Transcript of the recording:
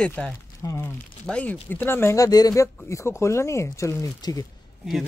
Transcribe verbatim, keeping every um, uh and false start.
देता है। हम्म भाई, इतना महंगा दे रहे हैं भैया, इसको खोलना नहीं है, चलो नहीं ठीक है। ये।